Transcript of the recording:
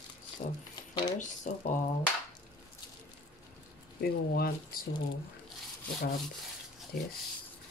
So first of all, we want to rub this.